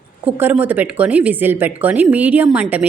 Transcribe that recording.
Cooker మూత పెట్టుకొని whistle పెట్టుకొని మీడియం మంట మీద.